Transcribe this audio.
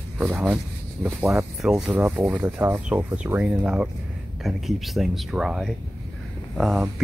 for the hunt. The flap fills it up over the top, so if it's raining out, kind of keeps things dry.